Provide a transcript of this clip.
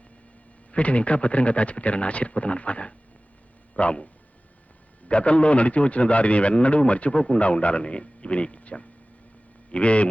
వీటిని ఇంకా భద్రంగా దాచిపెట్టారని ఆశ్చర్యపోతున్నాను ఫాదర్. రాము, గతంలో నడిచి వచ్చిన దారిని వెన్నడూ మర్చిపోకుండా ఉండాలని ఇవి నీకు ఇచ్చాను. ఇవే.